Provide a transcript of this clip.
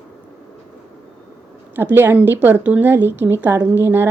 आपली अंडी परतून झाली की मी काढून घेणार.